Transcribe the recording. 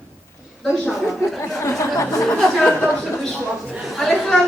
Dojrzała. Chciałam, dobrze wyszło. Ale chyba.